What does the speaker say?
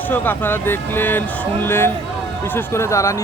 দর্শক, আপনারা দেখলেন, শুনলেন, বিশেষ করে যারা।